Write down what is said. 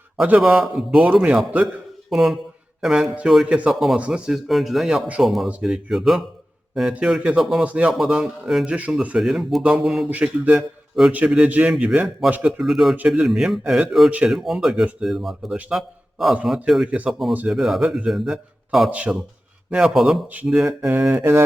Acaba doğru mu yaptık? Bunun hemen teorik hesaplamasını siz önceden yapmış olmanız gerekiyordu. Teorik hesaplamasını yapmadan önce şunu da söyleyelim. Buradan bunu bu şekilde ölçebileceğim gibi başka türlü de ölçebilir miyim? Evet, ölçerim. Onu da gösterelim arkadaşlar. Daha sonra teorik hesaplamasıyla beraber üzerinde tartışalım. Ne yapalım? Şimdi enerji